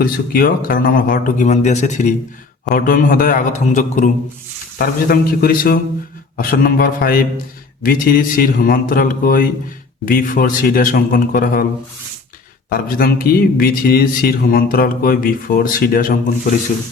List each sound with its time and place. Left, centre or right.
0.0 s speech: left
12.7 s speech: left